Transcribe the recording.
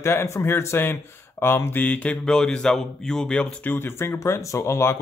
That, and from here it's saying the capabilities that you will be able to do with your fingerprint. So unlock